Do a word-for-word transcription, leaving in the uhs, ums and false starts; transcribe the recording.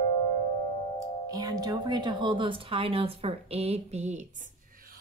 And don't forget to hold those tie notes for eight beats.